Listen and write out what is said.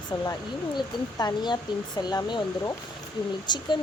சொல்லலாம். இவங்களுக்குன்னு தனியாக திங்ஸ் எல்லாமே வந்துடும். இவங்களுக்கு சிக்கன்.